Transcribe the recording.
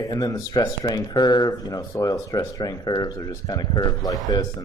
And then the stress strain curve, you know, soil stress strain curves are just kind of curved like this. And